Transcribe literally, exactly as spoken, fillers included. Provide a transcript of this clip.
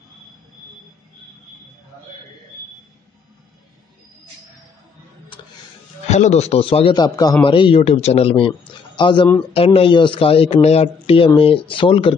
Hello दोस्तों, स्वागत है आपका हमारे यूट्यूब चैनल में। आज हम एन आई ओ एस का एक नया T M A solve कर।